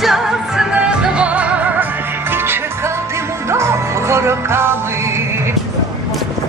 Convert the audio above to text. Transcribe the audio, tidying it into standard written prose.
Час не два, і чекатиму довго роками.